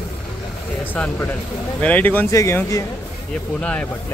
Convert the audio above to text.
एहसान पटेल। वैरायटी कौन सी है गेहूँ की? ये पूना है, बटले।